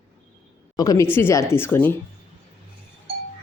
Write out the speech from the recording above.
ఒక mixie jar తీసుకొని.